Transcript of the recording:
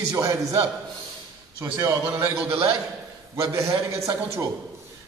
Your head is up. So I say, oh, I'm gonna let go the leg, grab the head and get side control.